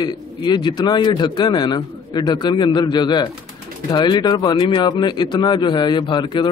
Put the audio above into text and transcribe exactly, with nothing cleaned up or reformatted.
ये जितना ये ढक्कन है ना, ये ढक्कन के अंदर जगह है, ढाई लीटर पानी में आपने इतना जो है ये भर के तो।